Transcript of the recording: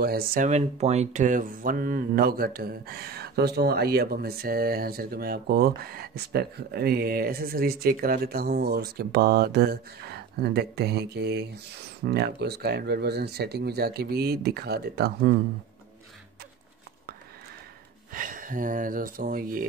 है 7.1 नौगट। दोस्तों आइए अब हम इसे हैंडसेट को मैं आपको एसेसरीज चेक करा देता हूँ और उसके बाद देखते हैं कि मैं आपको इसका Android version setting में जाके भी दिखा देता हूँ। दोस्तों ये।